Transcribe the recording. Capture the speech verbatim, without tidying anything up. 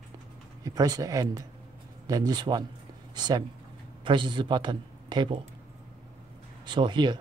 You press the end, then this one, same. Press this button, table. So here.